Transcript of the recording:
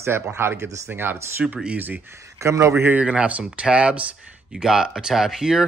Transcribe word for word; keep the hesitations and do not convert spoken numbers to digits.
Step on how to get this thing out. It's super easy. Coming over here, you're gonna have some tabs. You got a tab here.